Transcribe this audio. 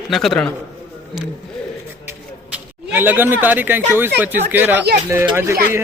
નખત્રાણા. લગ્નની તારીખ કંઈક 24-25 કેરા, એટલે આજે કઈ.